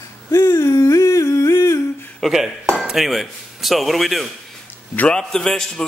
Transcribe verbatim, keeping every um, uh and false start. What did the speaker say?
Okay, anyway, so what do we do? Drop the vegetables.